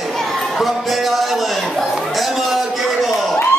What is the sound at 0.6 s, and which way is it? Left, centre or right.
Speech, centre.